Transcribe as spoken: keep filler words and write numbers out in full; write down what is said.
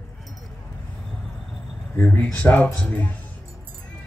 He reached out to me.